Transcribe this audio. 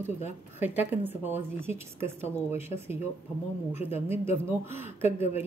Туда. Хоть так и называлась диетическая столовая. Сейчас ее, по-моему, уже давным-давно, как говорится,